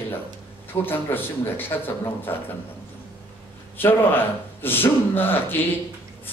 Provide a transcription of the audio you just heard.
Lo. Thuthang ṭha sim le thlacam lawng caan kan hmang. Curuangah zumnak ih